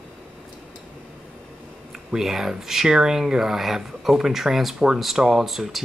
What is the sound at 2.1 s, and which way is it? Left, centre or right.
Speech, centre.